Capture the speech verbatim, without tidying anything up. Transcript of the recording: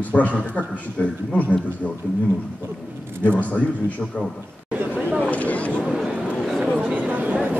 Спрашивают, а как вы считаете, нужно это сделать или не нужно? Там, Евросоюзу, еще кого-то.